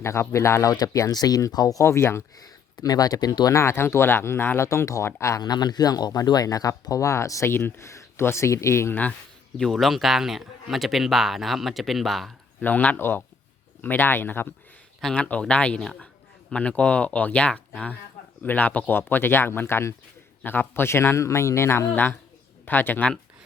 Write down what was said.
นะครับ เวลาเราจะเปลี่ยนซีลเพลาข้อเหวี่ยง ไม่ว่าจะเป็นตัวหน้าทั้งตัวหลังนะ เราต้องถอดอ่างน้ำมันเครื่องออกมาด้วยนะครับ เพราะว่าซีลตัวซีลเองนะ อยู่ร่องกลางเนี่ยมันจะเป็นบ่านะครับ มันจะเป็นบ่าเรางัดออก ไม่ได้นะครับ ถ้างัดออกได้เนี่ย มันก็ออกยากนะ เวลาประกอบก็จะยากเหมือนกัน นะครับ เพราะฉะนั้นไม่แนะนำนะ ถ้าจะงัด